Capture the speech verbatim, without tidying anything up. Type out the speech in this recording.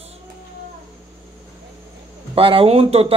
Para un total.